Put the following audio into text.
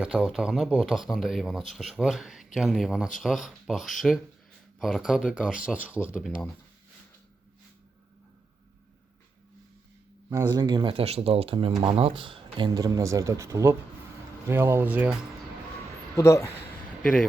Yataq otağına, bu otaqdan da eyvana çıxış var. Gəlin eyvana çıxaq. Baxışı parkadır, qarşısı açıqlıqdır binanın. Mənzilin qiyməti 86 min manat, endirim nəzərdə tutulub real alıcıya. Bu da bir.